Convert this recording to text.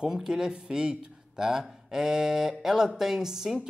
Como que ele é feito, tá? Ela tem